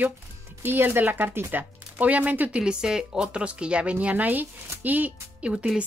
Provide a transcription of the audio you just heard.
Y el de la cartita. Obviamente utilicé otros que ya venían ahí y utilicé.